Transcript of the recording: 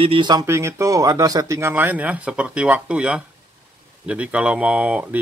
Di samping itu ada settingan lain ya, seperti waktu ya. Jadi kalau mau di